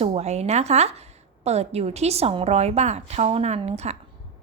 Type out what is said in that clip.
วยๆนะคะ เปิดอยู่ที่ 200 บาทเท่านั้นค่ะ